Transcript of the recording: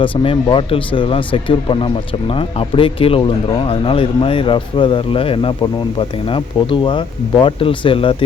சமயம் பாட்டில்ஸ் இதெல்லாம் செக்யூர் பண்ணாமல் வச்சோம்னா அப்படியே கீழே விழுந்துரும். அதனால இது மாதிரி ரஃப் வெதரில் என்ன பண்ணுவோம்னு பார்த்தீங்கன்னா, பொதுவாக பாட்டில்ஸ் எல்லாத்தையும்